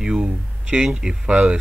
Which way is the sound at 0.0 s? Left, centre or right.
Centre.